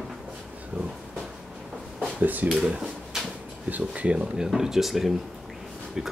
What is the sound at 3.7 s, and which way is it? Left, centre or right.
Speech, right.